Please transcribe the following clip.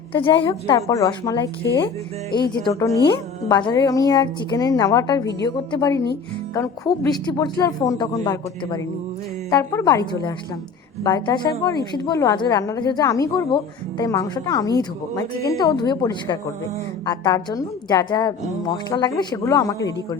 তো যাই হোক, তারপর রসমালাই খেয়ে এই যে টোটো নিয়ে বাজারে, আমি আর চিকেনের নেওয়াটার ভিডিও করতে পারিনি, কারণ খুব বৃষ্টি পড়ছিল আর ফোন তখন বার করতে পারিনি। তারপর বাড়ি চলে আসলাম। বাড়িতে আসার পর ইপসিত বললো, আজকে রান্নাটা যেহেতু আমি করবো তাই মাংসটা আমিই ধোবো, মানে চিকেনটা ও ধুয়ে পরিষ্কার করবে, আর তার জন্য যা যা মশলা লাগবে সেগুলো আমাকে রেডি করে।